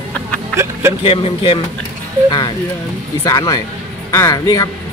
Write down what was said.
เค็มเค็มเค็มเค็ม อีสานหน่อย นี่ครับ